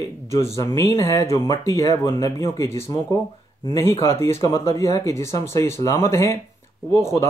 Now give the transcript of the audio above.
जो ज़मीन है, जो मट्टी है, वो नबियों के जिस्मों को नहीं खाती। इसका मतलब यह है कि जिस्म सही सलामत हैं, वो खुदा।